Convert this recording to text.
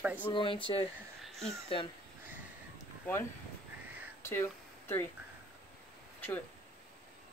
We're going to eat them. 1, 2, 3. Chew it.